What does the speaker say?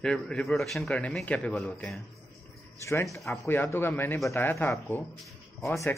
Reproduction करने में capable होते हैं। स्टूडेंट, आपको याद होगा मैंने बताया था आपको।